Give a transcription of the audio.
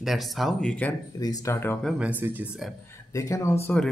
That's how you can restart of your Messages app. They can also